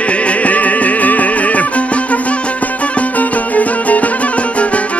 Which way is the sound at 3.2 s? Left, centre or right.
Left.